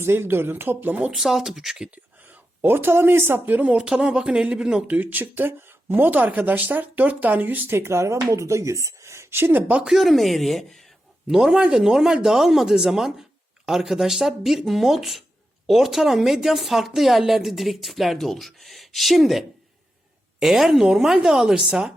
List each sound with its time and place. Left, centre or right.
0.0 s speech: right
1.1 s speech: centre
2.2 s speech: right
3.7 s speech: right
4.9 s speech: right
6.1 s speech: right
7.7 s speech: right
9.5 s speech: right
9.8 s a woman's voice: centre
11.3 s a woman's voice: centre